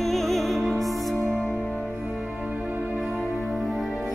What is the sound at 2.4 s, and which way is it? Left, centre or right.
Music, centre.